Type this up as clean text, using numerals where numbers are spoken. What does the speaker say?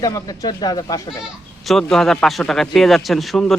দাম আপনার 14,500 টাকা। 14,500 টাকায় পেয়ে যাচ্ছেন সুন্দর।